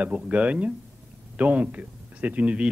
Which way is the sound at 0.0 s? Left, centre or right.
Right.